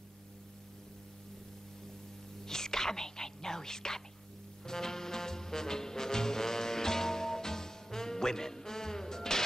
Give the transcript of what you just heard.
He's coming. I know he's coming. Women.